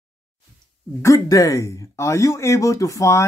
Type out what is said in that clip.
Good day. Are you able to find